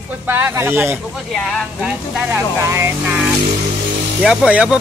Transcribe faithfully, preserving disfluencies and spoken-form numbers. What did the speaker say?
Bungkus, Pak, kalau nggak Iya. dibungkus ya nggak ntar nggak enak. Ya apa, ya apa?